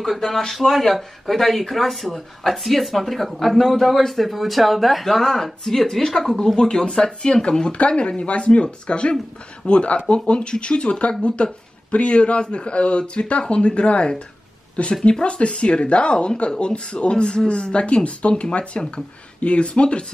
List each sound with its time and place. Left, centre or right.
0.5 s speech: centre
5.1 s speech: centre
6.6 s speech: left
17.7 s speech: left